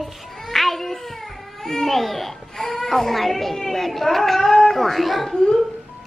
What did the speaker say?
I just made it. Oh my baby. Crying.